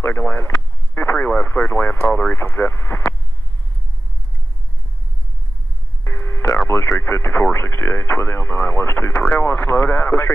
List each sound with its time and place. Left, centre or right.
0.0 s speech: left
6.0 s radio: left
6.7 s speech: left